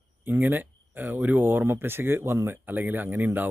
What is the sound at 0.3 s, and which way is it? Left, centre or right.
Speech, right.